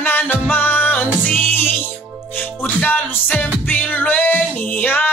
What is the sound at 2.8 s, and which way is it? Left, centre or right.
Music, left.